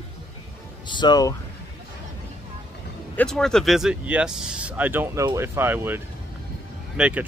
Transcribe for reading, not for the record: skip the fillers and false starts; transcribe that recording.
So it's worth a visit. Yes, I don't know if I would make a